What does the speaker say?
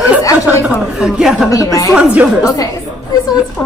It's actually for me, right? This one's yours. Okay, this one's for